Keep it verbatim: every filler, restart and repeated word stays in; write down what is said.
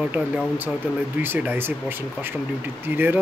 ल्याउँछ, त्यसलाई दुई सय ढाई सय percent custom duty तिरेर।